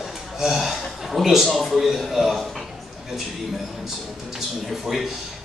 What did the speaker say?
I want to do a song for you. I got your email, and so I'll put this one in here for you.